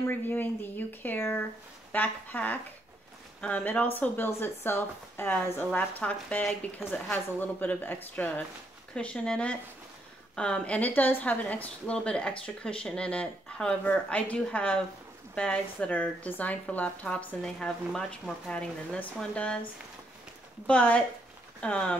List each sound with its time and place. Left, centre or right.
0.0 s speech: left
5.7 s speech: centre
8.9 s a woman's voice: centre
20.6 s a woman's voice: centre